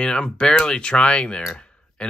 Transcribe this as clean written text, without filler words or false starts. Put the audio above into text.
I'm barely trying there. And